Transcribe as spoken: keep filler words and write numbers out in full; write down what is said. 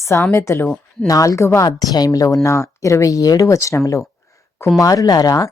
సామెతలు నాలుగవ అధ్యాయంలో ఉన్న ఇరవై ఏడు వచనములో, కుమారులారా.